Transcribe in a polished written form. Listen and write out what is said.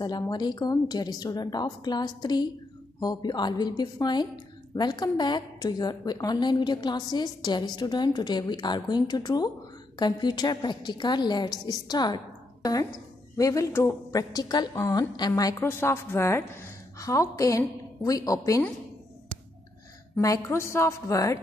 Assalamu alaikum, dear student of class 3. Hope you all will be fine. Welcome back to your online video classes. Dear student, today we are going to do computer practical. Let's start. We will do practical on a Microsoft Word. How can we open Microsoft Word?